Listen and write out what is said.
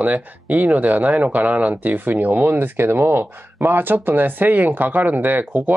ね、いいのではないのかななんていうふうに思うんですけども、まあちょっとね、1000円かかるんで、ここは